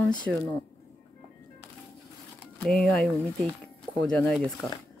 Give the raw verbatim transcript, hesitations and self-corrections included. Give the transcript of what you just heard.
今週の恋愛を見ていこうじゃないですか。